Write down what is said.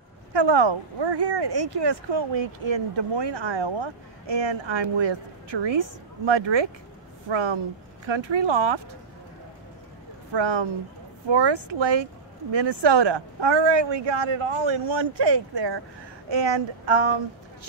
Hello, we're here at AQS Quilt Week in Des Moines, Iowa, and I'm with Therese Mudrick from Country Loft from Forest Lake, Minnesota. All right, we got it all in one take there. And